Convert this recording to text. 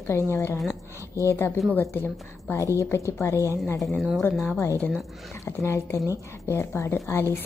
കഴിഞ്ഞവരാണ്. ഏതഭിമുഖത്തിലും ഭാര്യയെപ്പറ്റി പറയാൻ നടന് നൂറ് നാവായിരുന്നു. അതിനാൽ തന്നെ വേർപാട് ആലീസിനെ.